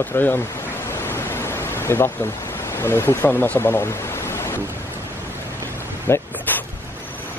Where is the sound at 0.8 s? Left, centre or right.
Left.